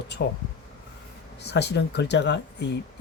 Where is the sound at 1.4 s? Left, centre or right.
Left.